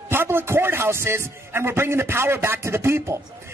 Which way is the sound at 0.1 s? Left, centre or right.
Right.